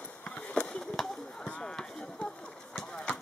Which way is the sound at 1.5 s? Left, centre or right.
Centre.